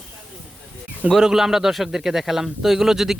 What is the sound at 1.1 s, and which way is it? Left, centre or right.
A man's voice, centre.